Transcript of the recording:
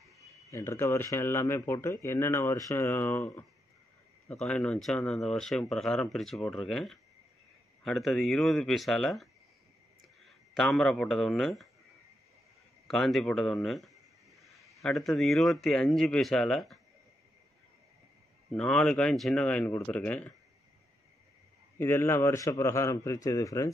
என்கிட்ட இருக்க வருஷம் எல்லாமே போட்டு என்னென்ன வருஷம் காயின் வந்துச்சோ அந்தந்த வருஷம் பிரகாரம் பிரித்து போட்டிருக்கேன். அடுத்தது 20 பைசாவில் தாமரை போட்டது ஒன்று, காந்தி போட்டது ஒன்று. அடுத்தது 25 பைசாவில் 4 காயின் சின்ன காயின் கொடுத்துருக்கேன். இதெல்லாம் வருஷ பிரகாரம் பிரித்தது ஃப்ரெண்ட்ஸ்.